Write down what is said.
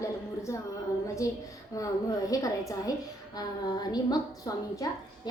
आपल्याला मुरजा म्हणजे हे करायचं आहे आणि मग स्वामींच्या.